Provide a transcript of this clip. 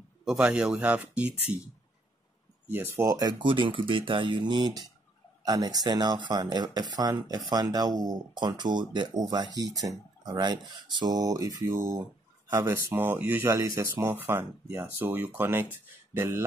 Over here we have ET. Yes, for a good incubator you need an external fan, a fan that will control the overheating. All right, so if you have a small, usually it's a small fan, yeah, so you connect the